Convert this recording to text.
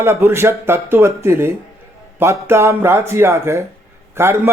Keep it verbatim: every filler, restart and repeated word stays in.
புருஷ தத்துவத்திலே பத்தாம் ராசியாக கர்ம.